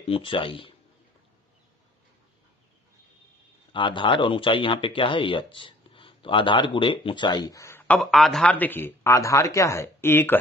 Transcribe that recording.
ऊंचाई, आधार और ऊंचाई यहां पे क्या है, एच, तो आधार गुणे ऊंचाई। अब आधार देखिए, आधार क्या है, 1।